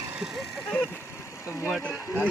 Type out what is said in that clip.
तो मोटर।